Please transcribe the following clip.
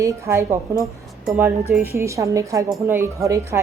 খায়, কখনো তোমার হচ্ছে ওই সিঁড়ির সামনে খায়, কখনো এই ঘরে খায়।